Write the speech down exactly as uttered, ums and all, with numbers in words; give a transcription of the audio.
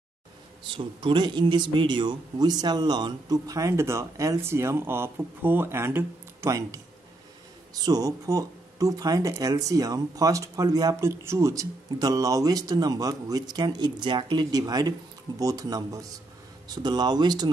So today in this video we shall learn to find the L C M of four and twenty. So for to find L C M, first of all we have to choose the lowest number which can exactly divide both numbers. So the lowest